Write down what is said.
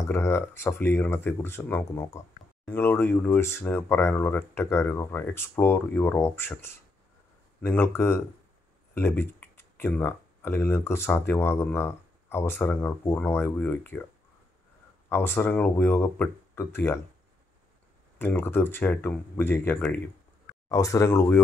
ആഗ്രഹ സഫലീകരണത്തെക്കുറിച്ചും നമുക്ക് നോക്കാം. നിങ്ങളോട് യൂണിവേഴ്സിന് പറയാനുള്ള ഒരൊറ്റ കാര്യം എന്ന് പറഞ്ഞാൽ explore your options. നിങ്ങൾക്ക് ലഭിക്കുന്ന അല്ലെങ്കിൽ നിങ്ങൾക്ക് സാധ്യമാകുന്ന അവസരങ്ങൾ പൂർണ്ണമായി ഉപയോഗിക്കുക. അവസരങ്ങൾ ഉപയോഗപ്പെടുത്തിയാൽ നിങ്ങൾക്ക് തീർച്ചയായിട്ടും വിജയിക്കാൻ കഴിയും. അവസരങ്ങൾ.